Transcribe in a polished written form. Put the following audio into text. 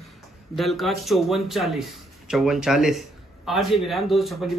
Del का 5440। 5440। 8 GB RAM, 256 GB।